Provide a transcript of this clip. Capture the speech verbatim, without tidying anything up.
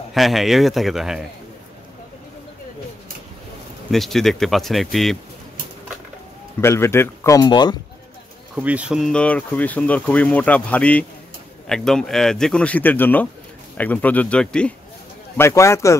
হ্যাঁ হ্যাঁ, এ হয়ে থাকে তো। হ্যাঁ, নিশ্চয়ই দেখতে পাচ্ছেন একটি ভেলভেটের কম্বল, খুবই সুন্দর, খুবই সুন্দর, খুবই মোটা, ভারী, একদম যে কোনো শীতের জন্য একদম প্রযোজ্য একটি। ভাই কয় হাত কয়?